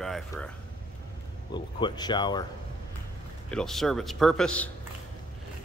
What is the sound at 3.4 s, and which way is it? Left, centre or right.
Speech, centre.